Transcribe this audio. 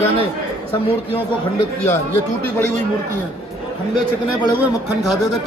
ने सब मूर्तियों को खंडित किया है। ये टूटी पड़ी हुई मूर्ति है, खंबे चिकने पड़े हुए, मक्खन खाते थे।